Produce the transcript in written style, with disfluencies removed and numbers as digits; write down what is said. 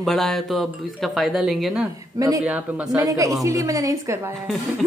बड़ा है तो अब इसका फायदा लेंगे ना। मैंने यहाँ पे मसाज मैंने कहा इसीलिए मैंने नेल्स करवाया है।